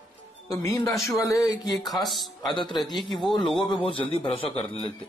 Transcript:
तो मीन राशि वाले की एक खास आदत रहती है कि वो लोगों पे बहुत जल्दी भरोसा कर